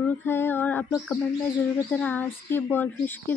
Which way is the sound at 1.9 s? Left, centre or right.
Left.